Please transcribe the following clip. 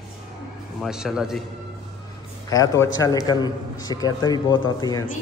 माशाल्लाह जी, है तो अच्छा, लेकिन शिकायतें भी बहुत आती हैं।